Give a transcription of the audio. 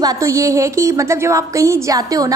बात तो ये है कि मतलब जब आप कहीं जाते हो ना।